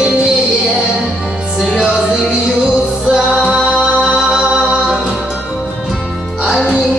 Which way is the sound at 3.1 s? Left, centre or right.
Centre.